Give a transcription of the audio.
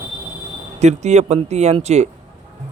तृतीयपंथीयांचे.